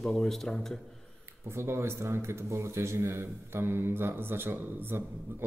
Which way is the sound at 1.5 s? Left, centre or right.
Right.